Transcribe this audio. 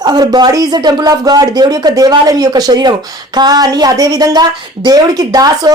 Our body is a temple of God. దేవుడి యొక్క దేవాలయం ఈ యొక్క శరీరం. కానీ అదేవిధంగా దేవుడికి.